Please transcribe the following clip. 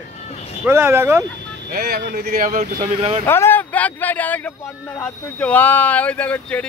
কোথায় এখন? এই এখন ওইদিকে যাবো একটু শ্রমিকনগর। আরে ব্যাক সাইডে আরেকটা পার্টনার হাত তুলছে ভাই, ওই দেখো চেরি।